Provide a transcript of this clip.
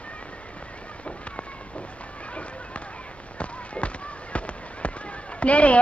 Nereye?